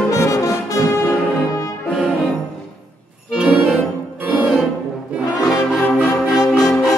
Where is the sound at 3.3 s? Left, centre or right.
Centre.